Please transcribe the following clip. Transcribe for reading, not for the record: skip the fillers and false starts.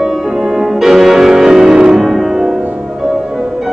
(no speech)